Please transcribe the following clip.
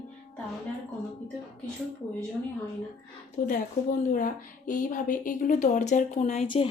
তাহলে আর কোনো কিছুর প্রয়োজনই হয় না। তো দেখো বন্ধুরা, এইভাবে এগুলো দরজার কোনায় যে।